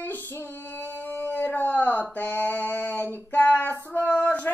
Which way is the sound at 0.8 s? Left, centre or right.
Left.